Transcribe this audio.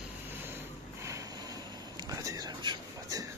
Hadi İremciğim, hadi.